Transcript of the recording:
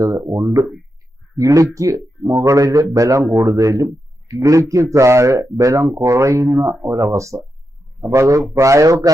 ഉണ്ട്. കിളിക്ക് മുകളിൽ ബലം കൂടുതലും കിളിക്ക് താഴെ ബലം കുറയുന്ന ഒരവസ്ഥ. അപ്പോൾ അത് പ്രായമൊക്കെ.